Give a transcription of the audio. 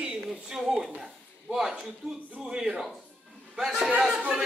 Сьогодні бачу тут другий раз. Перший раз, коли.